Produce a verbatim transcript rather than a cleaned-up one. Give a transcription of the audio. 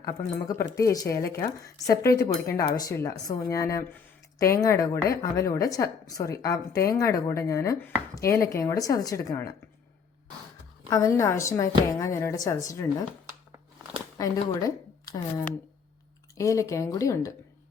അപ്പം നമുക്ക് പ്രത്യേകിച്ച് ഏലക്ക സെപ്പറേറ്റ് പൊടിക്കേണ്ട ആവശ്യമില്ല. സോ ഞാൻ തേങ്ങയുടെ കൂടെ അവലൂടെ ച സോറി തേങ്ങയുടെ കൂടെ ഞാൻ ഏലക്കയും കൂടെ ചതച്ചെടുക്കുകയാണ്. അവലിന് ആവശ്യമായ തേങ്ങ ഞാനിവിടെ ചതച്ചിട്ടുണ്ട്. അതിന്റെ കൂടെ ഏലക്കയും കൂടി ഉണ്ട്.